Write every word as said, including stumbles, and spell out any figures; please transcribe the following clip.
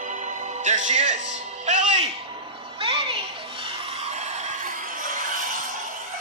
There she is! Ellie! Manny!